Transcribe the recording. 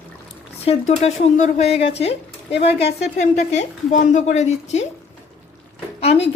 সেদ্ধটা সুন্দর হয়ে গেছে। এবার গ্যাসের ফ্লেমটাকে বন্ধ করে দিচ্ছি। আমি।